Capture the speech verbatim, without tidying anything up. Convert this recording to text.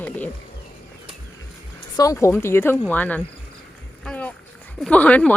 เด็ด ทรงผมตีอยู่เทิงหัวนั่น อัง บ่แม่นหมอ